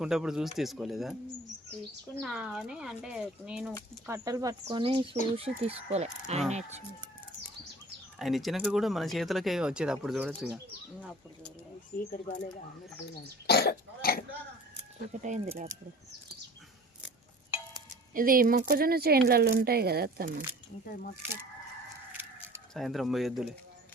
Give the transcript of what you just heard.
తీసుకుంటప్పుడు చూసి తీసుకోలేదా? తీసుకున్నా అని అంటే నేను కట్టలు పట్టుకొని చూసి తీసుకోలే, ఆయన ఇచ్చిండు. ఆయన ఇచ్చినాక కూడా మన చేతులకే వచ్చేది, అప్పుడు చూడొచ్చుగా. ఇంకా అప్పుడు చూడలేదు. చీకటి కాలేదా మీరు పోయినాడు? చీకటి అయిందిలే అప్పుడు. ఇది మొక్కజొన్న చేనులలో ఉంటాయి కదా అత్తమ్మ. ఉంటుంది మొత్తం. సాయంత్రం పోయొద్దులే.